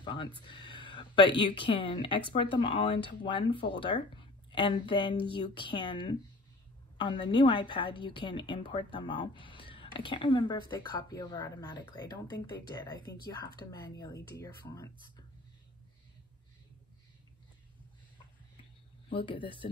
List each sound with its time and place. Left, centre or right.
0.0 s a sound: left
0.5 s speech: left
19.1 s speech: left